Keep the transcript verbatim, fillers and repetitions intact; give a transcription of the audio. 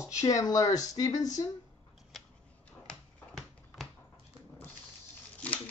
Chandler Stephenson.